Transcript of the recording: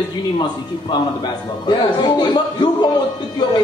You need muscle. You keep falling on the basketball court. Yeah, you almost picked you up.